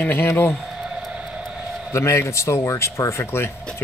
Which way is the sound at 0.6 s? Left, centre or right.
Centre.